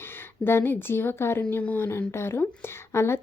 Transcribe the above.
దాన్ని జీవకారుణ్యము అని అంటారు. అలా.